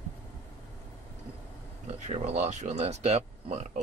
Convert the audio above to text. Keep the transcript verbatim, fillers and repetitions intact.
Not sure if I lost you on that step. My